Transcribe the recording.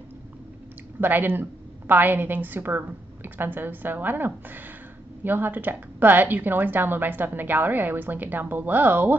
But I didn't buy anything super expensive, so I don't know. You'll have to check. But you can always download my stuff in the gallery. I always link it down below.